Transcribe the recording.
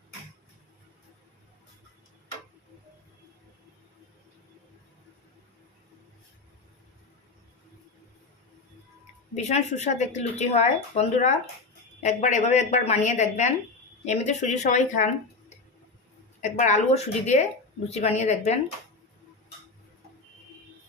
ভীষণ সুস্বাদু একটি লুচি হয় বন্ধুরা, একবার এভাবে একবার বানিয়ে দেখবেন। এমনিতে সুজি সবাই খান, একবার আলু ও সুজি দিয়ে লুচি বানিয়ে দেখবেন।